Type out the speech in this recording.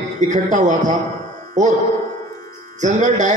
इकट्ठा हुआ था और जनरल डायर।